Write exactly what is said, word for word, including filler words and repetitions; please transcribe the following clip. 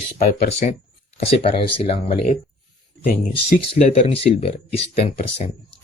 Is five percent kasi pareho silang maliit. Then yung sixth letter ni silver is ten percent.